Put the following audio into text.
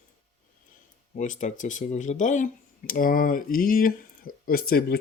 Ось так це все виглядає. І ось цей блочок.